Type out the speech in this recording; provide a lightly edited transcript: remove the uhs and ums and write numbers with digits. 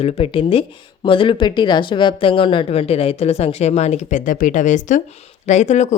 మొదలుపెట్టి రాష్ట్ర వ్యాప్తంగా ఉన్నటువంటి రైతుల సంక్షేమానికి పెద్దపీట వేస్తూ రైతులకు.